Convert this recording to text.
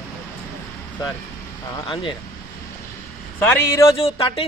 Sorry Anjaiah sorry, ఈరోజు 13.